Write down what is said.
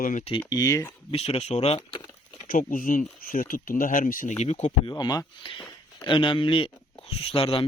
Mukavemeti iyi. Bir süre sonra çok uzun süre tuttuğunda her misine gibi kopuyor ama önemli hususlardan.